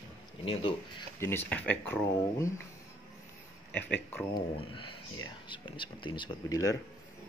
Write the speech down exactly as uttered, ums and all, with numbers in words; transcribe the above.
Ini untuk jenis F X Crown, F X Crown ya, seperti, seperti ini Sobat Bediler.